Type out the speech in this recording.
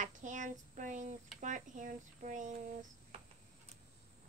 Handsprings, front handsprings.